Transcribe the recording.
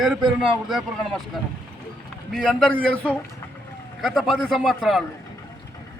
పేరు పేరున హృదయపూర్వక నమస్కారం. మీ అందరికీ తెలుసు, గత 10 సంవత్సరాలు.